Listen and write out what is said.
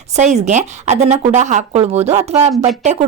ಸೈಜ್ಗೆ ಅದನ್ನು ಕೂಡ ಹಾಕ್ಕೊಳ್ಬೋದು. ಅಥವಾ ಬಟ್ಟೆ ಕೂಡ.